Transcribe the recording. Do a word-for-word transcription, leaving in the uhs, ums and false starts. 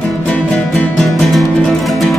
(no speech)